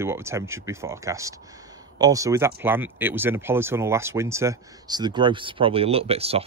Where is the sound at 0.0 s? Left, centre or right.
Centre.